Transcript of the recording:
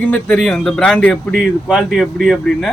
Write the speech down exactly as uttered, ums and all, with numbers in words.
தெரியும் இந்த பிராண்ட் எப்படி, இது குவாலிட்டி எப்படி அப்படின்னு.